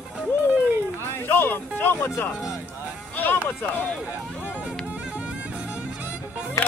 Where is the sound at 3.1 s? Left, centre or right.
Left.